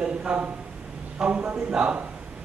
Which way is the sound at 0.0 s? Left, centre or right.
Centre.